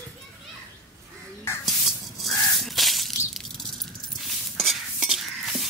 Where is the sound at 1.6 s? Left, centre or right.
Centre.